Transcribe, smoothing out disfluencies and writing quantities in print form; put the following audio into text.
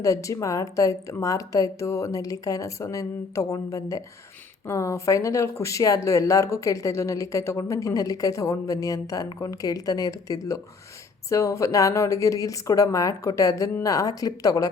ಅಜ್ಜಿ ಮಾರ್ತಾಯಿತ್ತು ನೆಲ್ಲಿಕಾಯಿನ. ಸೊ ನಾನು ತೊಗೊಂಡು ಬಂದೆ. ಫೈನಲಿ ಅವಳು ಖುಷಿ ಆದ್ಲು. ಎಲ್ಲರಿಗೂ ಕೇಳ್ತಾಯಿದ್ಲು, ನೆಲ್ಲಿಕಾಯಿ ತೊಗೊಂಡು ಬನ್ನಿ, ನೆಲ್ಲಿಕಾಯಿ ತೊಗೊಂಡು ಬನ್ನಿ ಅಂತ ಅಂದ್ಕೊಂಡು ಕೇಳ್ತಾನೆ ಇರ್ತಿದ್ಲು. ಸೊ ನಾನು ಅವಳಿಗೆ ರೀಲ್ಸ್ ಕೂಡ ಮಾಡಿಕೊಟ್ಟೆ. ಅದನ್ನು ಆ ಕ್ಲಿಪ್ ತೊಗೊಳಕ್ಕೆ.